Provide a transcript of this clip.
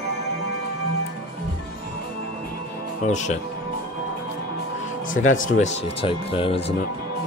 Oh shit. So that's the risk you take though, isn't it?